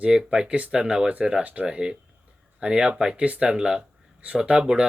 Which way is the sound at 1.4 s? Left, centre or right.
Right.